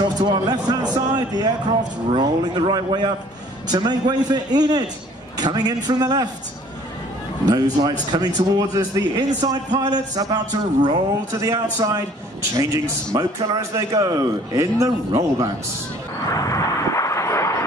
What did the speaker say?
Off to our left-hand side, the aircraft rolling the right way up to make way for Enid, coming in from the left. Nose lights coming towards us, the inside pilots about to roll to the outside, changing smoke colour as they go in the rollbacks.